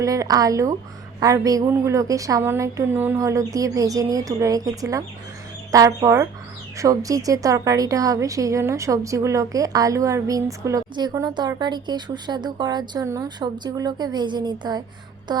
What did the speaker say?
আলু আর বেগুনগুলোকে সামান্য একটু নুন হলুদ দিয়ে ভেজে নিয়ে তুলে রেখেছিলাম। তারপর সবজির যে তরকারিটা হবে সেই জন্য সবজিগুলোকে, আলু আর বিনসগুলো, যে কোনো তরকারিকে সুস্বাদু করার জন্য সবজিগুলোকে ভেজে নিতে হয়। তো।